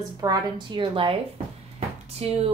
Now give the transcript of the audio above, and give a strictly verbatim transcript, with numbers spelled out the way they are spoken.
Brought into your life to